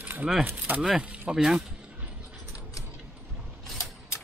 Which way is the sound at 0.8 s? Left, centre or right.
Centre.